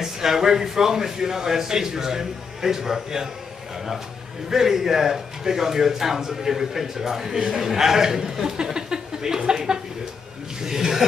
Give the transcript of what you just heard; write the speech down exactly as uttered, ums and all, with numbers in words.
Uh, where are you from, if you're not a Peterborough. Student? Peterborough. Yeah. Fair enough. You're really uh, big on your towns that begin with Peter, aren't you? Peter Lee would be good.